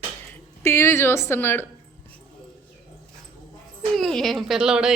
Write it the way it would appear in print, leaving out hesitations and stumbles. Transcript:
TV చూస్తున్నాడు. ఏం పిల్లవాడు.